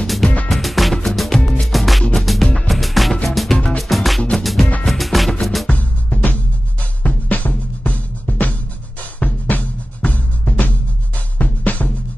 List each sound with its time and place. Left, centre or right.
0.0 s music: centre
5.7 s music: left